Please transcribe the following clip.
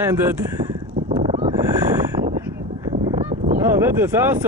Landed. Oh, that is awesome.